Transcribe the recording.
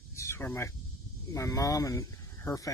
This is where my mom and her family.